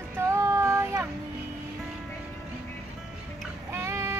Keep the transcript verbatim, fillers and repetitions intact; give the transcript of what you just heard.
Toyani.